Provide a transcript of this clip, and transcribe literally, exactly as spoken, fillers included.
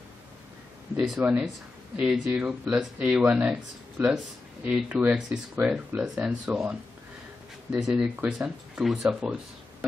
This one is a zero plus a one x plus a two x square plus and so on. This is equation two suppose.